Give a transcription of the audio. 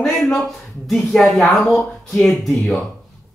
Dichiariamo chi è Dio.